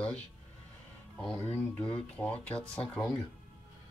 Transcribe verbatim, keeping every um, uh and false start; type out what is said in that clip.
En une, deux, trois, quatre, cinq langues.